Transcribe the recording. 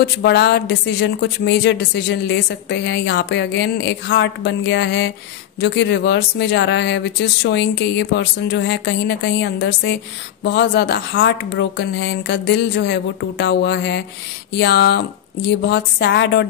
कुछ बड़ा डिसीजन, कुछ मेजर डिसीजन ले सकते हैं। यहाँ पे अगेन एक हार्ट बन गया है जो कि रिवर्स में जा रहा है, which is showing कि ये पर्सन जो है कहीं ना कहीं अंदर से बहुत ज़्यादा हार्ट ब्रोकन है, इनका दिल जो है वो टूटा हुआ है, या ये बहुत सैड और